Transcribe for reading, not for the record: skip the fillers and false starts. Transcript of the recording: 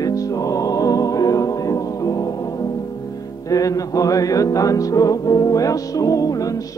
Den høje danske ro er solens.